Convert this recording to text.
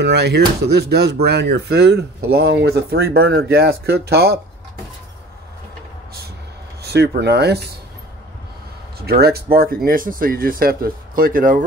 Right here, so this does brown your food along with a 3-burner gas cooktop. Super nice. It's a direct spark ignition, so you just have to click it over.